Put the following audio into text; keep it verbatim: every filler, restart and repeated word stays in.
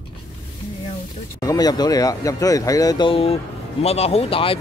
咁啊入咗嚟啦，入咗嚟睇咧都唔係話好大。